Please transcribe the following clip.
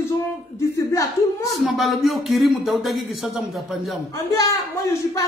Ils ont distribué à tout le monde. Nsima balobi okiri moto autaki Kisasa, moto apanzi yango. On dit, ah, moi je ne suis pas.